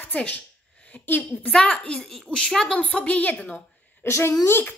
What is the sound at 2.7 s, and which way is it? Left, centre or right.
Speech, left.